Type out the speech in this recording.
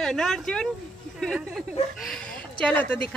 है ना अर्जुन? चलो तो दिखा।